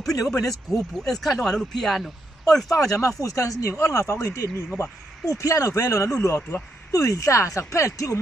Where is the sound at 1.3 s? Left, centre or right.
Centre.